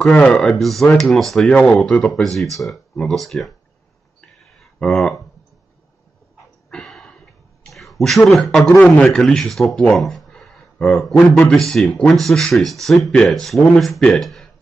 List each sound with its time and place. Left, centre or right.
0.0 s speech: centre
1.5 s speech: centre
4.7 s speech: centre
6.7 s a sound: centre
7.6 s speech: centre